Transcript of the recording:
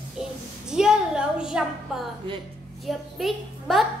Is yellow jumper. Good. The big bird.